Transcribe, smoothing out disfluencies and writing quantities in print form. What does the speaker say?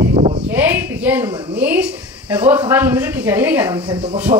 Οκ, πηγαίνουμε εμείς. Εγώ είχα βάλει νομίζω και γυαλί για να μην φαίνεται το ποσό.